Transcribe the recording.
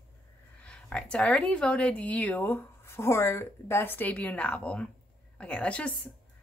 All right, so I already voted you for best debut novel. Okay, let's just.